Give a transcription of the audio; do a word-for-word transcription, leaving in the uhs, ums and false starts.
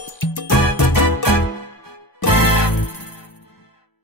(no speech)